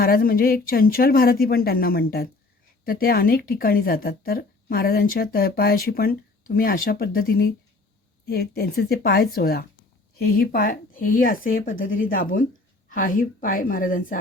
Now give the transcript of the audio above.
महाराज म्हणजे एक चंचल भारती पण त्यांना म्हणतात. तर ते अनेक ठिकाणी जातात. तर महाराजांच्या तळपायाशी पण तुम्ही अशा पद्धतीने हे त्यांचे ते पाय चोळा. हेही असे पद्धतीने दाबून हाही पाय महाराजांचा.